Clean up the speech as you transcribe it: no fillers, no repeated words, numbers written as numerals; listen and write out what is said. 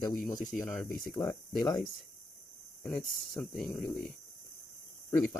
That we mostly see on our basic day lives, and it's something really, really fun.